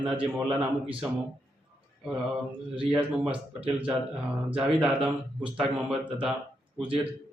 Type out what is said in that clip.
જે મોહલ્લાના અમુક ઈસમો રિયાઝ મોહમ્મદ પટેલ, જાવીદ આદમ, મુસ્તાક મોહમ્મદ તથા ઉજેર.